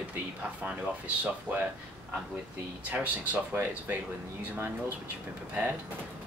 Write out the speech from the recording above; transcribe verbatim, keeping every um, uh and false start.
With the Pathfinder Office software and with the TerraSync software, it's available in the user manuals which have been prepared.